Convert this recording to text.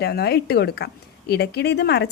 ഇട്ട് കൊടുക്കാം. ഇടയ്ക്കിടെ ഇത് മറിച്ച്.